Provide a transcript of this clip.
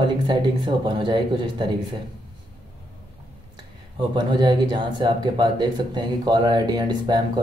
Calling setting से open हो जाएगी, कुछ इस तरीके से ओपन हो जाएगी, जहां से आपके पास देख सकते हैं कि caller ID and spam.